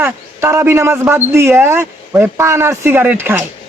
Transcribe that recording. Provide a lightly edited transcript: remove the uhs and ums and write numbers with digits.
তারাবি নামাজ বাদ দিয়ে ওই পান আর সিগারেট খায়।